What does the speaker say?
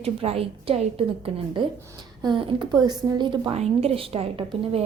ബ്രൈറ്റായിട്ട് നിൽക്കുന്നുണ്ട്. എനിക്ക് പേഴ്സണലി ഇത് ഭയങ്കര ഇഷ്ടമായിട്ടോ. പിന്നെ.